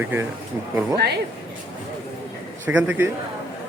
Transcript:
করব সেখান থেকে।